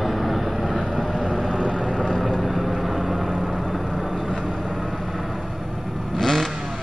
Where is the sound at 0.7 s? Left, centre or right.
Right.